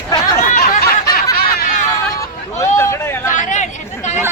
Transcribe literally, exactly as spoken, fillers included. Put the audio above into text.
Role जगणं याला कारण ह्याचं कारण.